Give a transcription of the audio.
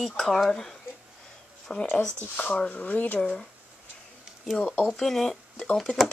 Card from your SD card reader. You'll open the.